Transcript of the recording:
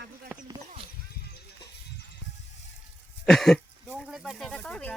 ડુંગળી બટેટા.